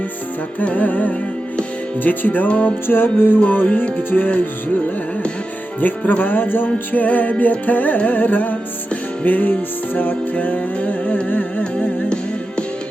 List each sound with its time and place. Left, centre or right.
0.6 s music: left
2.5 s music: left
2.8 s music: left
3.4 s music: left
4.1 s music: left
5.8 s music: left
6.9 s music: left
11.6 s music: left